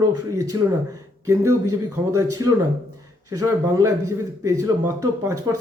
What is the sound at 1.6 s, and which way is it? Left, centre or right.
Speech, right.